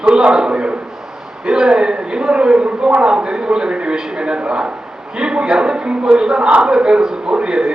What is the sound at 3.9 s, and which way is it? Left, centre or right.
Speech, centre.